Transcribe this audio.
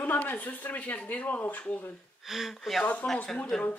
Naar mijn zuster, misschien dat ik deze wel nog schoon vind. Dat van ons moeder, want